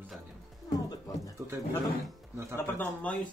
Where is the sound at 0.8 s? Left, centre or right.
Left.